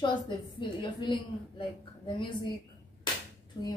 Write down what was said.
Show us the feel you're feeling like the music.